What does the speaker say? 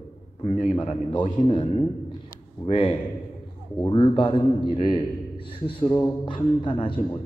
분명히 말합니다. 너희는 왜 올바른 일을 스스로 판단하지